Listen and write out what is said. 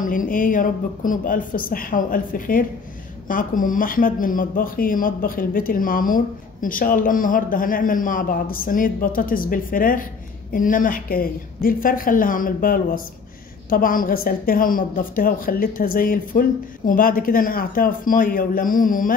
عاملين إيه؟ يا رب تكونوا بألف صحة وألف خير. معاكم أم أحمد من مطبخي، مطبخ البيت المعمور. إن شاء الله النهاردة هنعمل مع بعض صينية بطاطس بالفراخ، إنما حكاية. دي الفرخة اللي هعمل بها الوصفة. طبعا غسلتها ونضفتها وخليتها زي الفل، وبعد كده نقعتها في مية وليمون وملح.